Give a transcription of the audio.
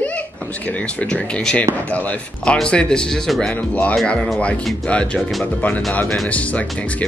I'm just kidding, it's for drinking. She ain't about that life. Honestly, this is just a random vlog. I don't know why I keep joking about the bun in the oven. It's just like Thanksgiving.